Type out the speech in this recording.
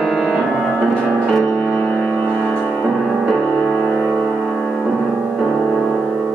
(no speech)